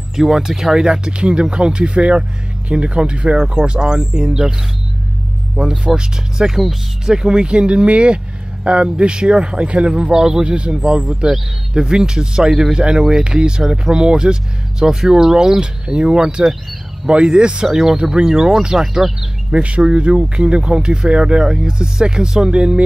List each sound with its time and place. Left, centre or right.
0.1 s speech: centre
1.0 s speech: right
5.6 s speech: right
7.4 s speech: right
12.4 s speech: centre
13.2 s speech: right
18.1 s speech: right
19.5 s speech: right